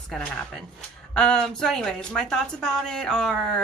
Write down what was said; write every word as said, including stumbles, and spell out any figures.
Gonna happen. Um, so anyways, my thoughts about it are